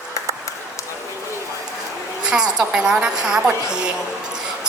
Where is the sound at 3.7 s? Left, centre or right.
Centre.